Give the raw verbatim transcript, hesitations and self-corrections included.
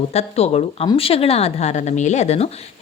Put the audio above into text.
ತತ್ವಗಳು, ಅಂಶಗಳ ಆಧಾರದ ಮೇಲೆ ಅದನ್ನು.